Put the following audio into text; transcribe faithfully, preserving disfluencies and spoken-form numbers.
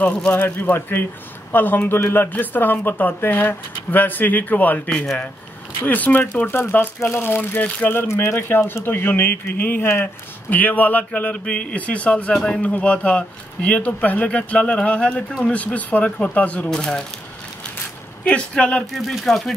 हुआ है जी। वाकई अल्हम्दुलिल्लाह जिस तरह हम बताते हैं वैसी ही क्वालिटी है। तो इसमें टोटल दस कलर होंगे। कलर मेरे ख्याल से तो यूनिक ही है। ये वाला कलर भी इसी साल ज़्यादा इन हुआ था, ये तो पहले का चल रहा है लेकिन उन्नीस बीस फ़र्क होता ज़रूर है। इस कलर की भी काफ़ी।